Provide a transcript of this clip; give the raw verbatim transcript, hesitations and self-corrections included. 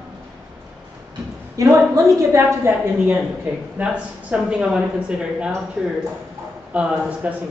You know what? Let me get back to that in the end, okay? That's something I want to consider after uh, discussing.